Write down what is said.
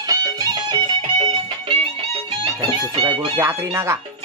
तैं कुछ का गोठियात रही ना का?